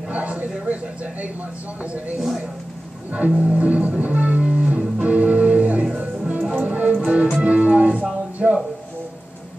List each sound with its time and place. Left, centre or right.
0.1 s a sound: right
1.8 s speech: right
3.3 s music: right